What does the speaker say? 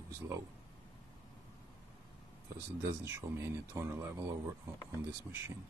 Was low, because it doesn't show me any toner level over on this machine.